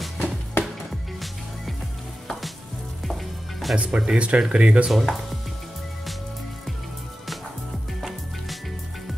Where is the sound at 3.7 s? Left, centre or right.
Right.